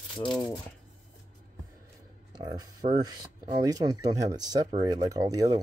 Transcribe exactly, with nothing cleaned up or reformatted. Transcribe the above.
So our first, oh, these ones don't have it separated like all the other ones.